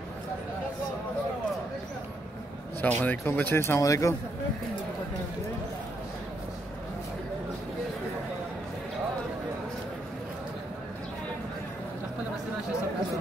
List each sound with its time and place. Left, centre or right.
2.8 s speech: left
3.8 s speech: left